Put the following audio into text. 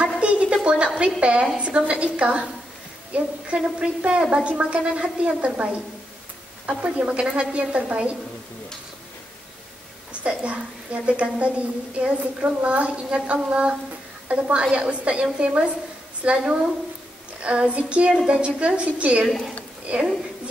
Hati kita pun nak prepare sebelum nak nikah, ya, kena prepare bagi makanan hati yang terbaik. Apa dia makanan hati yang terbaik? Ustaz dah nyatakan tadi, ya, zikrullah, ingat Allah. Ataupun ayat Ustaz yang famous, selalu zikir dan juga fikir. Ya.